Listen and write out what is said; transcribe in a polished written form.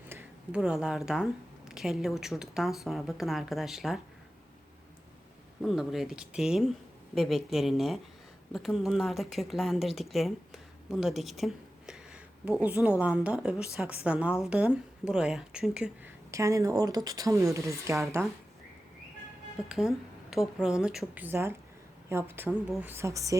Buralardan kelle uçurduktan sonra bakın arkadaşlar. Bunu da buraya diktim. Bebeklerini. Bakın bunlar da köklendirdiklerim. Bunu da diktim. Bu uzun olan da öbür saksıdan aldığım buraya. Çünkü kendini orada tutamıyordu rüzgardan. Bakın toprağını çok güzel yaptım. Bu saksıya.